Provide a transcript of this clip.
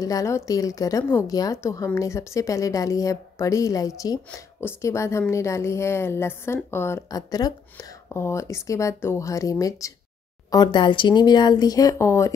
डाला और तेल गरम हो गया तो हमने सबसे पहले डाली है बड़ी इलायची, उसके बाद हमने डाली है लहसुन और अदरक, और इसके बाद 2 हरी मिर्च और दालचीनी भी डाल दी है। और